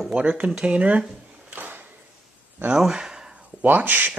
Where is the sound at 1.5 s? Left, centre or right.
Right.